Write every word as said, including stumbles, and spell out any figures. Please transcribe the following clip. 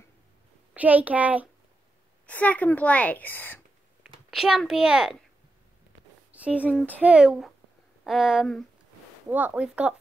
J K. Second place. Champion. Season two. Um, what we've got.